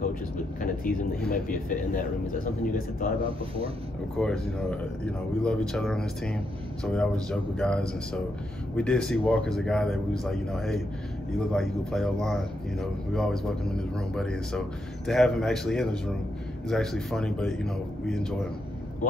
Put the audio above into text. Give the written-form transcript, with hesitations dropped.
Coaches would kind of tease him that he might be a fit in that room. Is that something you guys had thought about before? Of course, we love each other on this team, so we always joke with guys, and so we did see Walker as a guy that we was like, hey, you look like you could play O-line. We always welcome him in this room, buddy, and so to have him actually in this room is actually funny, but we enjoy him.